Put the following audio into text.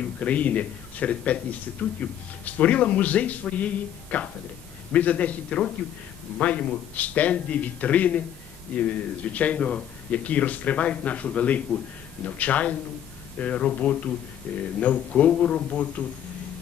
України серед педінститутів створила музей своєї кафедри. Ми за 10 років маємо стенди, вітрини, звичайно, які розкривають нашу велику навчальну роботу, наукову роботу.